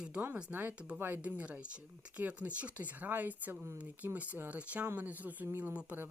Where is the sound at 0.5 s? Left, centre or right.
Right.